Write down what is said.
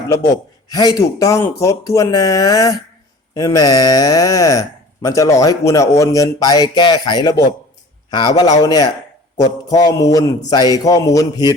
ระบบให้ถูกต้องครบถ้วนนะ แหม มันจะหลอกให้คุณโอนเงินไปแก้ไขระบบ หาว่าเราเนี่ยกดข้อมูลใส่ข้อมูลผิด